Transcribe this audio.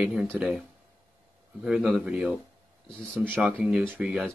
Here today. I'm here with another video. This is some shocking news for you guys.